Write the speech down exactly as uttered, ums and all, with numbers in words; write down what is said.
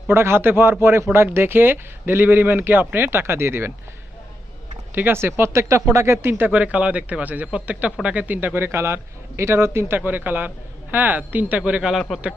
Product হাতে পাওয়ার পরে product দেখে ডেলিভারি ম্যানকে আপনি টাকা দিয়ে দিবেন, ঠিক আছে? প্রত্যেকটা প্রোডাক্টের তিনটা করে কালার দেখতে পাচ্ছেন যে প্রত্যেকটা প্রোডাক্টের তিনটা করে কালার, এটারও তিনটা করে কালার, হ্যাঁ, তিনটা করে কালার প্রত্যেক।